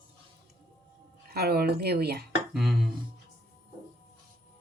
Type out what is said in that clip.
हळूहळू घेऊया. हम्म.